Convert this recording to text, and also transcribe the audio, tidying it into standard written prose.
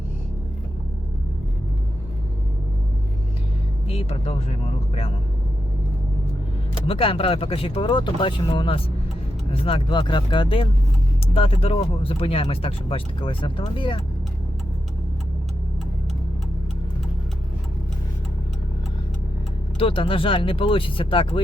І продовжуємо рух прямо. Вмикаємо правий показчик повороту, бачимо, у нас знак 2.1. Дати дорогу. Зупиняємось так, щоб бачити колеса автомобіля. Тут, на жаль, не вийде так.